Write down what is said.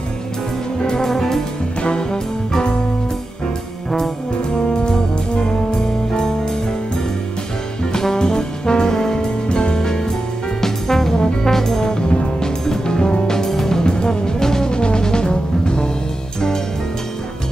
(no speech)